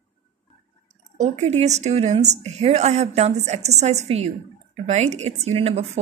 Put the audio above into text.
Okay, dear students, here I have done this exercise for you, right? It's unit number 4.